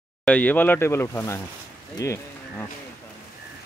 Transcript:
ये वाला टेबल उठाना है ये, हाँ।